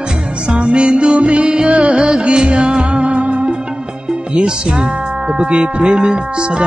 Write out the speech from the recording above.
සමිඳු මිය ගියා. යේසුනි, ඔබගේ ප්‍රේමය සදා.